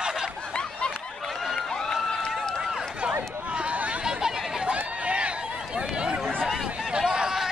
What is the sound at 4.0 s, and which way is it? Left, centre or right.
Chatter, right.